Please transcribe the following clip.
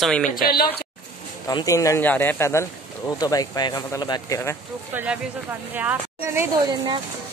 तो वहीं मिलते हैं। तो हम 3 जन जा रहे हैं पैदल, वो तो बाइक पाएगा मतलब एक्टिवा है। रुक तो जा भी यार। नहीं, दो जन।